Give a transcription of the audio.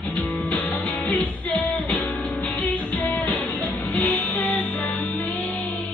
Pieces, pieces, pieces of me.